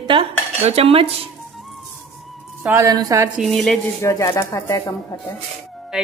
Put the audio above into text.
2 चम्मच स्वाद अनुसार चीनी ले, जिस जो ज़्यादा खाता है कम खाता है।